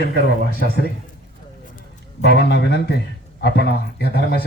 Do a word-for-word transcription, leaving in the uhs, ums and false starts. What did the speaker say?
शंकर बाबा शास्त्री बाबांना विनंती, आपण या धर्माच्या.